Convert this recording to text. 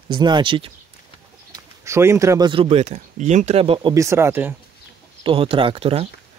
Значить, що їм треба зробити? Їм треба обісрати того трактора.